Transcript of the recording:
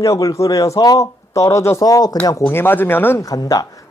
그려서 떨어져서 그냥 공에 맞으면은 간다.